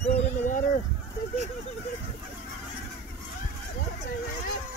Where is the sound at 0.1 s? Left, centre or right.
Left.